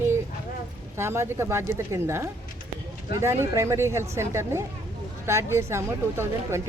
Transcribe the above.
సామాజిక బాధ్యత కింద మిధాని ప్రైమరీ హెల్త్ సెంటర్ని స్టార్ట్ చేశాము 2020.